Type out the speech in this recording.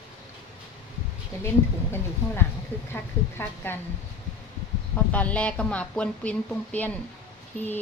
จะเล่นถุงกันอยู่ข้างหลังคึกคักคึกคักกัน เพราะตอนแรกก็มาป้วนปิ้นป้วนเปี้ยนที่